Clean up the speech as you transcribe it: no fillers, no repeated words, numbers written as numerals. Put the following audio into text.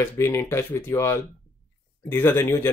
Has been in touch with you all. These are the new